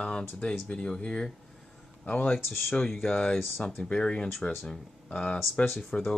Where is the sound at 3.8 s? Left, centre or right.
Left.